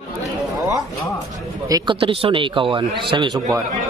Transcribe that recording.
3151 semi super.